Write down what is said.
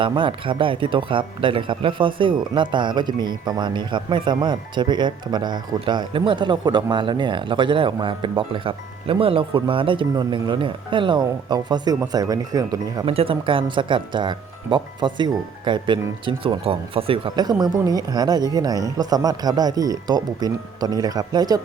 ามารถ craft ได้ที่โต๊ะ craft ได้เลยครับ และฟอสซิลหน้าตาก็จะมีประมาณนี้ครับ ไม่สามารถใช้ pickaxe ธรรมดาขุดได้ และเมื่อถ้าเราขุดออกมาแล้วเนี่ยเราก็จะได้ออกมาเป็นบล็อกเลยครับ และเมื่อเราขุดมาได้จำนวนหนึ่งแล้วเนี่ยให้เราเอาฟอสซิลมาใส่ไว้ในเครื่องตัวนี้ครับ มันจะทำการสกัดจากบล็อกฟอสซิลกลายเป็นชิ้นส่วนของฟอสซิลครับ และเครื่องมือพวกนี้หาได้จากที่ไหน เราสามารถ craft ได้ที่โต๊ะบูปินตัวนี้เลยครับ และเจ้า